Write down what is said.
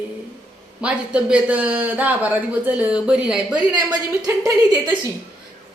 माझी तब्येत 10-12 दिवस झालं बरी नाही, बरी नाही म्हणजे मी ठणठणीत आहे तशी.